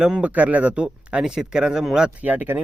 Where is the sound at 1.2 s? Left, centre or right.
Centre.